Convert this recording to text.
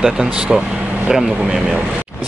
Детенството. Премногу ми е мило.